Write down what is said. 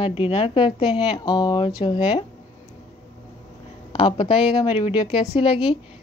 Dinner करते हैं और जो है आप बताइएगा मेरी वीडियो कैसी लगी।